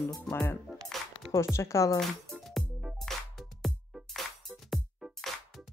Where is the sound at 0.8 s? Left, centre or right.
Centre.